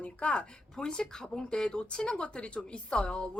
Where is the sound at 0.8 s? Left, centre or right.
Centre.